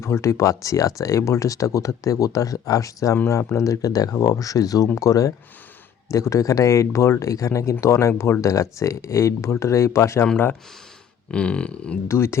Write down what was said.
ভোল্টই পাচ্ছি। আচ্ছা, এই ভোল্টেজটা কোথা থেকে কোথায় আসছে আমরা আপনাদেরকে দেখাবো অবশ্যই জুম করে। দেখুন এখানে 8 ভোল্ট, এখানে কিন্তু অনেক ভোল্ট দেখাচ্ছে। 8 ভোল্টের এই পাশে আমরা 2 থেকে